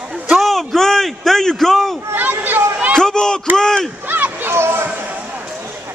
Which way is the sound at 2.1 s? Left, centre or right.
Right.